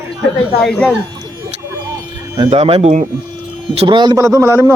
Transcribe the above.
Patay tayo dyan. Ang tama yung sobrang lalim pala doon, malalim no.